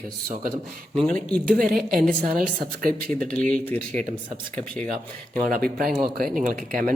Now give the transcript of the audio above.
സ്വാഗതം. നിങ്ങൾ ഇതുവരെ എന്റെ ചാനൽ സബ്സ്ക്രൈബ് ചെയ്തിട്ടില്ലെങ്കിൽ തീർച്ചയായിട്ടും സബ്സ്ക്രൈബ് ചെയ്യുക. നിങ്ങളുടെ അഭിപ്രായങ്ങളൊക്കെ നിങ്ങൾക്ക് കമൻറ്റ്.